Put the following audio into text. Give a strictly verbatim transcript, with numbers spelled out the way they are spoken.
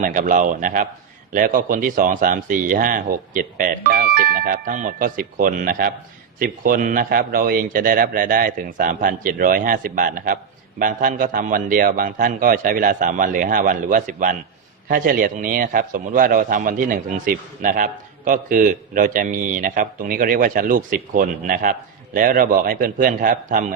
เหมือนกับเรานะครับ แล้วก็คนที่ สอง สาม สี่ ห้า หก เจ็ด แปด เก้า สิบนะครับ ทั้งหมดก็ สิบ คนนะครับ สิบ คนนะครับ เราเองจะได้รับรายได้ถึง สามพันเจ็ดร้อยห้าสิบ บาทนะครับ บางท่านก็ทำวันเดียว บางท่านก็ใช้เวลา สาม วันหรือ ห้า วันหรือว่า สิบ วัน ค่าเฉลี่ยตรงนี้นะครับ สมมุติว่าเราทำวันที่หนึ่งถึงสิบนะครับ ก็คือเราจะมีนะครับ ตรงนี้ก็เรียกว่าชั้นลูก สิบ คนนะครับ แล้วเราบอกให้เพื่อนๆครับทำเหมือน